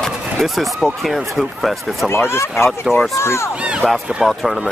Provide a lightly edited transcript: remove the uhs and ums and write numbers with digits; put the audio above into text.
This is Spokane's Hoopfest. It's the largest outdoor street basketball tournament.